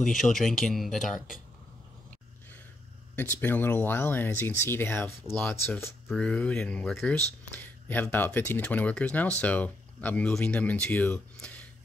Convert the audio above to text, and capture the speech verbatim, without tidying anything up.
She'll drink in the dark. It's been a little while, and as you can see, they have lots of brood and workers. They have about fifteen to twenty workers now, so I'm moving them into